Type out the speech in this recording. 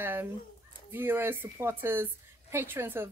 Viewers, supporters, patrons of